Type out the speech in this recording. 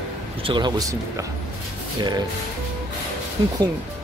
도착을 하고 있습니다. 예, 홍콩.